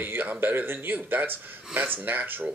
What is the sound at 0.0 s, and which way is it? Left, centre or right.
Speech, right.